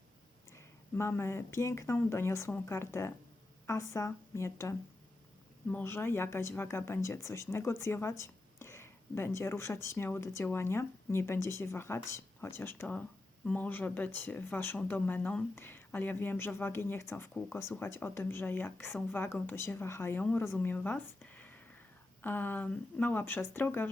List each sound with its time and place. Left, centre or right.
0.5 s speech: left
5.8 s speech: left